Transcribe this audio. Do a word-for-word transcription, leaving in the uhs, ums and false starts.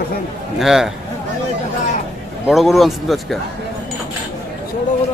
হ্যাঁ, বড় গরু আনছেন তো আজকে?